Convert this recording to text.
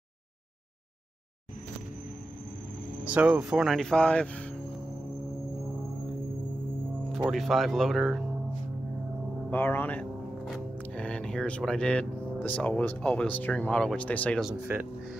So 495, 45 loader bar on it, and here's what I did. This all-wheel steering model, which they say doesn't fit.